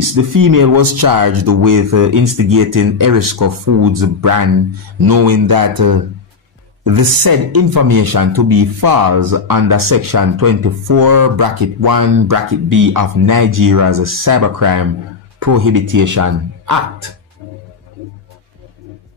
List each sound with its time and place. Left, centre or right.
0.0 s speech: right